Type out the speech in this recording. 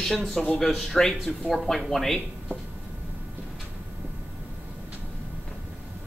So we'll go straight to 4.18.